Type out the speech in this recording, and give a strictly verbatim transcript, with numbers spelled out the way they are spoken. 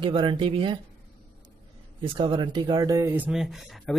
की वारंटी भी है। इसका वारंटी कार्ड इसमें अभी।